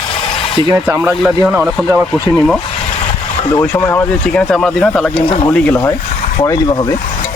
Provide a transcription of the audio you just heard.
চিকেনের চামড়াগুলো দিয়ে না অনেকক্ষণ ধরে আবার কষিয়ে নিব, কিন্তু ওই সময় আমরা যদি চিকেনের চামড়া দিই না তাহলে কিন্তু গলি গেলে হয়, পরে দিবা হবে।